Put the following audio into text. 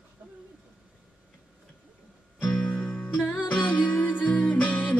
ママ譲り。